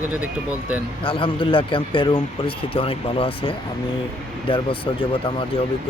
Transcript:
যদি একটু বলতেন। আলহামদুলিল্লাহ, ক্যাম্পের রুম পরিস্থিতি অনেক ভালো আছে। আমি 1.5 বছর যাবত আমার যে অভিজ্ঞতা।